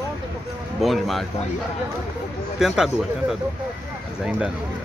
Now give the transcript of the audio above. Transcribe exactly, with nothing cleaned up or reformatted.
Bom demais, bom demais. Tentador, tentador. Mas ainda não.